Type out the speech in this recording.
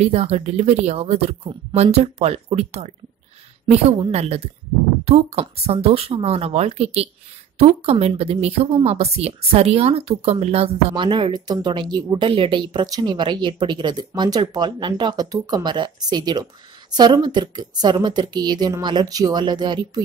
எளிதாக டெலிவரி ஆவதற்கும் மஞ்சள் பால் குடித்தால் மிகவும் நல்லது. தூக்கம். சந்தோஷமான வாழ்க்கைக்கு தூக்கம் என்பது மிகவும் அவசியம். சரியான தூக்கம் இல்லாததால் மன அழுத்தம் தொடங்கி உடல் எடை பிரச்சனை வரை ஏற்படுகிறது. மஞ்சள் பால் நன்றாக தூக்கம் வர செய்திடும். சருமத்திற்கு ஏதேனும் அலர்ஜியோ அல்லது அரிப்பு.